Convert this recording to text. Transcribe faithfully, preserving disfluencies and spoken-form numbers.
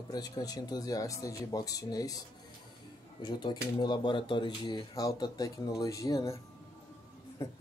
Praticante entusiasta de boxe chinês. Hoje eu tô aqui no meu laboratório de alta tecnologia, né?